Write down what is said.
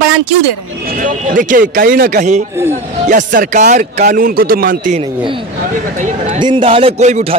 बयान क्यों दे रहे हैं? देखिए, कहीं ना कहीं यह सरकार कानून को तो मानती ही नहीं है। दिन दहाड़े कोई भी उठा।